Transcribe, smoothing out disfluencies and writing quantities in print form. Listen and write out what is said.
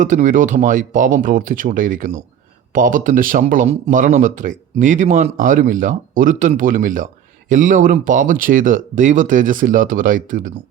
ദൈവത്തിന് വിരോധമായി പാപം പ്രവർത്തിച്ചുകൊണ്ടേയിരിക്കുന്നു. പാപത്തിന്റെ ശമ്പളം മരണമത്രേ. നീതിമാൻ ആരുമില്ല, ഒരുത്തൻ പോലുമില്ല. എല്ലാവരും പാപം ചെയ്ത് ദൈവ തേജസ്സില്ലാത്തവരായിത്തീരുന്നു.